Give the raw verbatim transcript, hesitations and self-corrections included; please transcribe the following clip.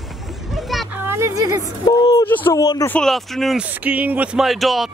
I want to do this. Oh, just a wonderful afternoon skiing with my daughter.